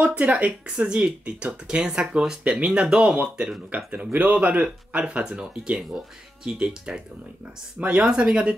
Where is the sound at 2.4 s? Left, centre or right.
Centre.